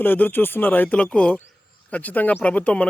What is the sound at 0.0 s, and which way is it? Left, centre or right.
Speech, left.